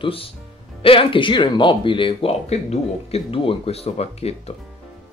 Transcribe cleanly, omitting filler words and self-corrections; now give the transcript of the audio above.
E anche Ciro Immobile, wow, che duo in questo pacchetto.